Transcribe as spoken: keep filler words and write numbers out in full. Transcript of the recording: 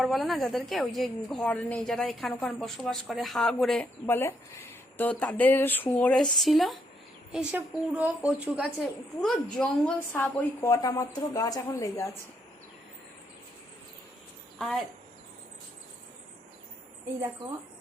বলে না যাদেরকে, ওই যে ঘর নেই যারা এখান ওখান বসবাস করে, হা করে বলে, তো তাদের শুয়োর এসেছিল, এসে পুরো কচু গাছে পুরো জঙ্গল সাপ, ওই কটা মাত্র গাছ এখন লেগে আছে। আর এই দেখো।